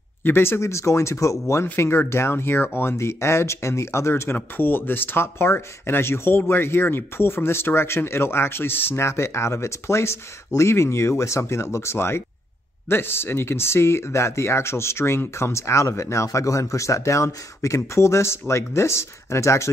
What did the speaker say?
You're basically just going to put one finger down here on the edge and the other is going to pull this top part. And as you hold right here and you pull from this direction, it'll actually snap it out of its place, leaving you with something that looks like this. And you can see that the actual string comes out of it. Now, if I go ahead and push that down, we can pull this like this, and it's actually